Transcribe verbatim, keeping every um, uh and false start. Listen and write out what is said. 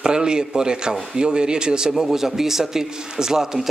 Prelijepo rekao. I ove riječi da se mogu zapisati zlatom.